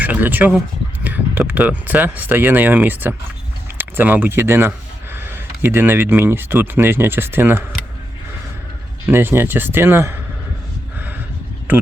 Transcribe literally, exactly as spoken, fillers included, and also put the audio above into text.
Що для чого. Тобто це стає на його місце. Це, мабуть, єдина, єдина відмінність. Тут нижня частина, нижня частина.